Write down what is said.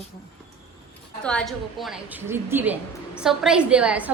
તો આજે કોણ આવ્યું છે? રિદ્ધિબેન સરપ્રાઈઝ દેવાય.